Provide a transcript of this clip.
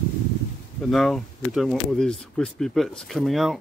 But now we don't want all these wispy bits coming out.